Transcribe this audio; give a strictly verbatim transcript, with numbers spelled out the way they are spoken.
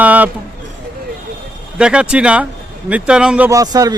দেখাচ্ছি না। Nityananda bus service.